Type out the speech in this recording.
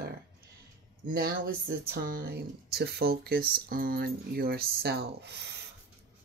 Now is the time to focus on yourself.